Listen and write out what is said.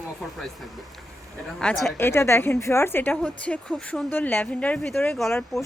Offer price থাকবে। আচ্ছা, এটা দেখেন ভিউয়ার্স, এটা হচ্ছে খুব সুন্দর ল্যাভেন্ডারের ভিতরে গলার।